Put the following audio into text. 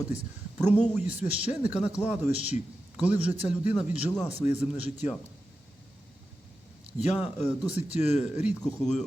Промовою священника на кладовищі, коли вже ця людина віджила своє земне життя. Я досить рідко